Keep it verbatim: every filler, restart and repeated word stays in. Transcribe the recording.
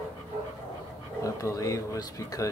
I believe it was because